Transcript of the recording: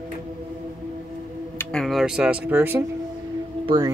And another size comparison. Bring